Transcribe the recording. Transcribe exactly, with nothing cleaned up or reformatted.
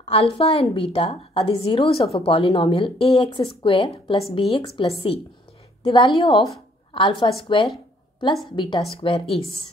Alpha and beta are the zeros of a polynomial ax square plus bx plus c. The value of alpha square plus beta square is.